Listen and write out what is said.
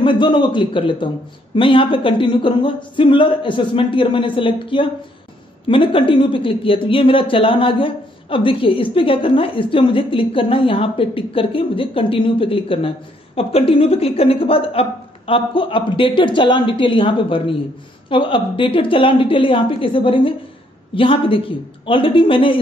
मैं दोनों को क्लिक कर लेता हूँ। मैं यहाँ पे कंटिन्यू करूंगा। Similar assessment year मैंने सेलेक्ट किया, मैंने कंटिन्यू पे क्लिक किया तो ये मेरा चालान आ गया। अब देखिए इस पे क्या करना है, इस पे मुझे क्लिक करना है, यहाँ पे टिक करके मुझे कंटिन्यू पे क्लिक करना है। अब कंटिन्यू पे क्लिक करने के बाद अब आपको अपडेटेड चालान डिटेल यहाँ पे भरनी है। अब अपडेटेड चालान डिटेल यहाँ पे कैसे भरेंगे, यहाँ पे देखिए ऑलरेडी मैंने